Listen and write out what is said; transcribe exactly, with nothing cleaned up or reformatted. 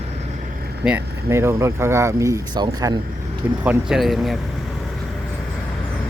เนี่ยในโรงรถเขาก็มีอีกสองคันเป็นพรเจริญครับ